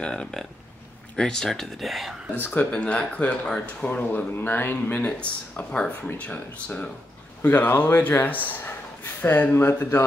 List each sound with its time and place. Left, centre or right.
0.0 s speech: centre
2.4 s speech: left